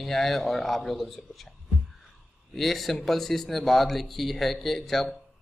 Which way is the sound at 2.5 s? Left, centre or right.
Centre.